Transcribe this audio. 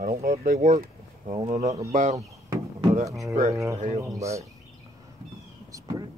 I don't know if they work. I don't know nothing about them. I know that one scratched the hell and back. It's pretty.